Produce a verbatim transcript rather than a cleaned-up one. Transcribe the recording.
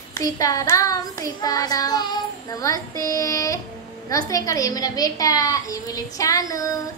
सीताराम सीताराम, नमस्ते नमस्ते कर। ये मेरा बेटा, ये मेरे छानू।